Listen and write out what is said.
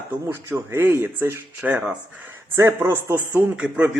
Тому що геї — це ще раз. Це про стосунки, про